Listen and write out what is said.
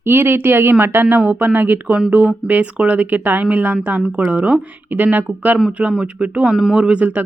ಈ ರೀತಿಯಾಗಿ mutton open ಆಗಿ ಇಟ್ಕೊಂಡು ಬೇಯಿಸ್ಕೊಳ್ಳೋದಕ್ಕೆ ಟೈಮ್ ಇಲ್ಲ ಅಂತ ಅಂದ್ಕೊಳ್ಳೋರು ಇದನ್ನು ಕುಕ್ಕರ್ ಮುಚ್ಚಳ ಮುಚ್ಚಿಬಿಟ್ಟು ಒಂದು 3 ವಿಸಿಲ್.